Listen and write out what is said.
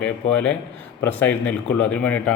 ഒരേപോലെ പ്രസ്സായി നിൽക്കുള്ളൂ. അതിന് വേണ്ടിയിട്ടാണ്.